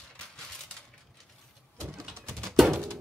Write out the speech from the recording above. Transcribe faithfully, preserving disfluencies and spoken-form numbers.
(no speech)